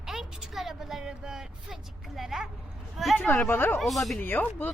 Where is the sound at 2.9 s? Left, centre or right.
Centre.